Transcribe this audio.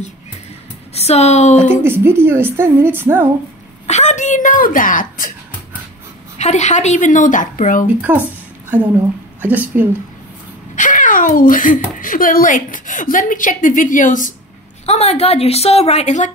So I think this video is 10 minutes now. How do you know that? How do you even know that, bro? Because I don't know. I just feel. How? Wait, let me check the videos. Oh my god, you're so right. It's like